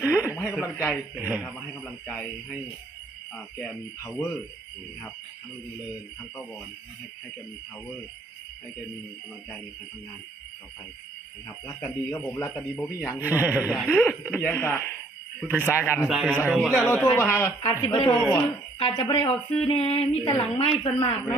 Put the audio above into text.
ผมให้กำลังใจนะครับมาให้กำลังใจให้แกมี power นะครับทั้งลุงเลินทั้งป้าวอนให้แกมี power ให้แกมีกำลังใจในการทำงานต่อไปนะครับรักกันดีครับผมรักกันดีบ่มีหยังพี่น้องมีหยังมีหยังกะ ปรึกษากันปรึกษากัน นี่แหละเราโทรมาหา อาจจะบ่ได้ออกชื่ออาจจะบ่ได้ออกชื่อแน่มีแต่หลังไม้ส่วนมากเนาะ